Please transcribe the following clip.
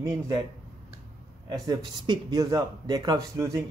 Means that as the speed builds up, the aircraft is losing